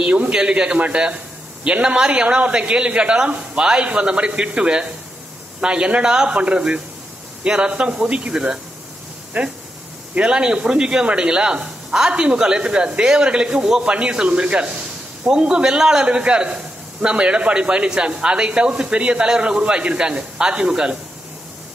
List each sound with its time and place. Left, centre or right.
0.0 s speech: right